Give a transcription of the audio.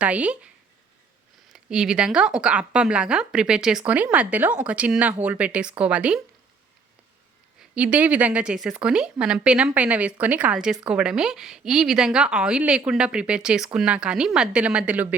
ఈ విధంగా ఒక అప్పంలాగా ప్రిపేర్ చేసుకొని మధ్యలో ఒక చిన్న హోల్ పెట్టేసుకోవాలి. ఇదే విధంగా చేసేసుకొని మనం పెనం పైన వేసుకొని కాల్చేసుకోవడమే. ఈ విధంగా ఆయిల్ లేకుండా ప్రిపేర్ చేసుకున్నా కానీ మధ్యలో మధ్యలో.